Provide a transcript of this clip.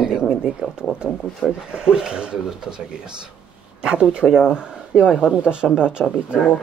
Mindig ott voltunk, úgyhogy... Hogy kezdődött az egész? Hát úgy, hogy jaj, hadd mutassam be a Csabit, jó?